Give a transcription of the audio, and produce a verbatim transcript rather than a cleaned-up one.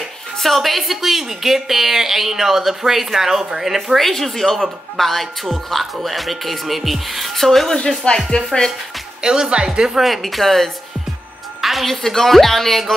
So basically, we get there and, you know, the parade's not over. And the parade's usually over by like two o'clock or whatever the case may be. So it was just like different. It was like different because I'm used to going down there, going.